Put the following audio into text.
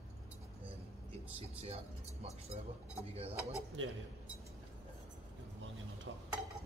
And it sits out much further if you go that way. Yeah. Long in on top.